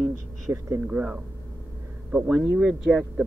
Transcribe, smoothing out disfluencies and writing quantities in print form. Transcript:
Shift, and grow. But when you reject the